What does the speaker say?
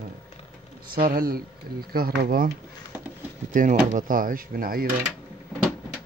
صار هل الكهرباء 214، بنعيره.